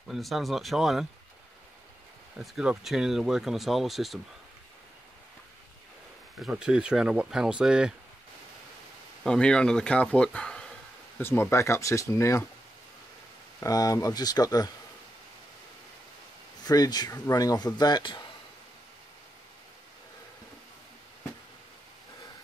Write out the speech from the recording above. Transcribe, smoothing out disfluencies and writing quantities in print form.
When the sun's not shining, that's a good opportunity to work on the solar system. There's my two 300 watt panels there. I'm here under the carport. This is my backup system now. I've just got the fridge running off of that.